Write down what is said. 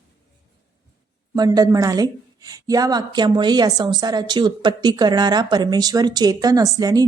मंडन म्हणाले, या वाक्यामुळे या संसाराची उत्पत्ती करणारा परमेश्वर चेतन असल्याने.